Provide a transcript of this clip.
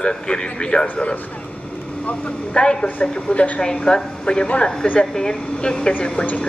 Kérjük, vigyázzanak! Tájékoztatjuk utasainkat, hogy a vonat közepén étkezőkocsik.